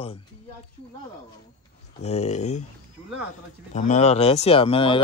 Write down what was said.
Ya chulada, vamos. Sí. Chulada, está la chivita. Está medio recia, mira.